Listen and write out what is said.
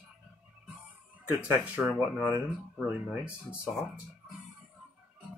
Good texture and whatnot in them. Really nice and soft.